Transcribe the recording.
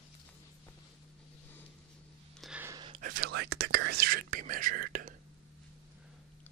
I feel like the girth should be measured.